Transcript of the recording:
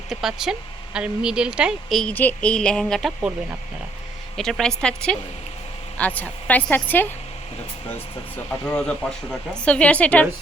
দেখতে পাচ্ছেন। আর মিডলটায় এই যে এই লেহেঙ্গাটা পরবেন আপনারা। এটার প্রাইস থাকছে, আচ্ছা, প্রাইস থাকছে এটা প্রাইস থাকছে 18,500 টাকা। সো ভিউয়ার্স, এটার